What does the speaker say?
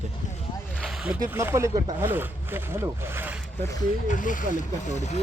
मग तिथनं पलीकडं, हॅलो हॅलो, तर ते लोक आले काटेवाडीचे.